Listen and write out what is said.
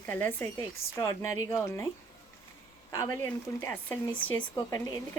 Colours అయితే ఎక్స్ట్రాడినరీగా ఉన్నాయి. కావాలి అనుకుంటే అస్సలు మిస్ చేసుకోకండి, ఎందుకంటే.